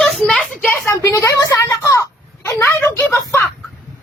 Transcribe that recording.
Messages ang binigay mo sa anak ko! And I don't give a fuck!